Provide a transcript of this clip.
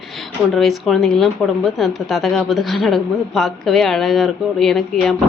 1.5 வயசு குழந்தைங்கள்லாம் போடும்போது அந்த ததகா புதகா நடக்கும்போது பார்க்கவே அழகாக இருக்கும். எனக்கு என்.